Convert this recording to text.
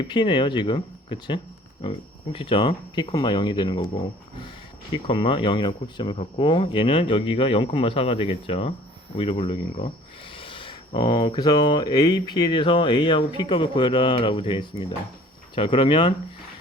P네요, 지금. 그치? 꼭지점 P, 0이 되는 거고 P, 0이라는 꼭지점을 갖고 얘는 여기가 0,4가 되겠죠. 오히려 볼록인 거. 그래서 AP에 대해서 A하고 P 값을 구해라 라고 되어 있습니다. 자, 그러면